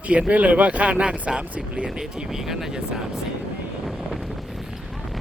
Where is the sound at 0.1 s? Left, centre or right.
Right.